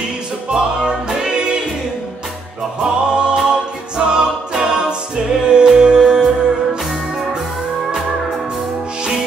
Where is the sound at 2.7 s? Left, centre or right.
Right.